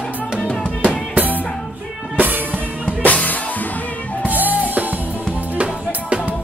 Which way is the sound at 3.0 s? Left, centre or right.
Left.